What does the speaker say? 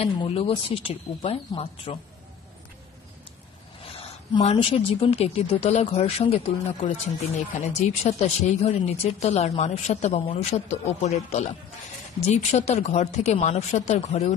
মূল্যবোধ সৃষ্টির উপায় মাত্র। মানুষের জীবনকে একটি দোতলা ঘরের সঙ্গে তুলনা করেছেন তিনি এখানে। জীবসত্তা সেই ঘরের নিচের তলা আর মানবসত্তা বা মনুষ্যত্ব ওপরের তলা। জীবসত্তার ঘর থেকে মানবসত্তার ঘরে।